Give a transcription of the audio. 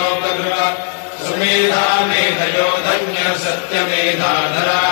लोकधृत सुमेधा मेधयो धन्य सत्यमेधाधरा.